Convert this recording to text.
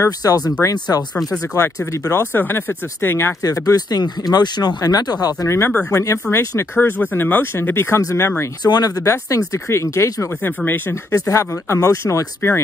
Nerve cells and brain cells from physical activity, but also benefits of staying active, boosting emotional and mental health. And remember, when information occurs with an emotion, it becomes a memory. So one of the best things to create engagement with information is to have an emotional experience.